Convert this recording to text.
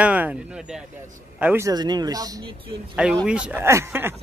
Man. You know that. That's I wish it was in English. Have new tunes. I wish.